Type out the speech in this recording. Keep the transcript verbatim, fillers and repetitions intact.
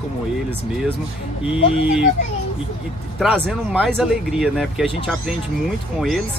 Como eles mesmo e, e, e trazendo mais alegria, né? Porque a gente aprende muito com eles.